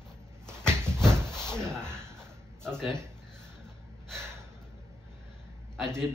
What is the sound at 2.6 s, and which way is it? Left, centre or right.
Speech, centre.